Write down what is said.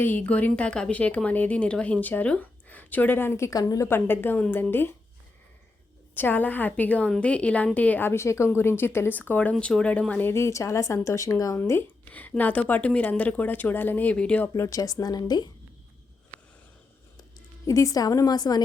ఈ గోరింటాకు అభిషేకం అనేది నిర్వహించారు. చూడడానికి కన్నుల పండగగా ఉందండి. చాలా హ్యాపీగా ఉంది. ఇలాంటి అభిషేకం గురించి తెలుసుకోవడం, చూడడం అనేది చాలా సంతోషంగా ఉంది. నాతో పాటు మీరందరూ కూడా చూడాలని ఈ వీడియో అప్లోడ్ చేస్తున్నానండి. ఇది శ్రావణ మాసం.